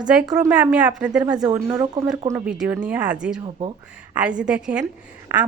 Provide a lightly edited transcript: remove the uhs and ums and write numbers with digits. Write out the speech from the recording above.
পর্যায়ক্রমে আমি আপনাদের মাঝে অন্য রকমের কোনো ভিডিও নিয়ে হাজির হব। আর এই যে দেখেন,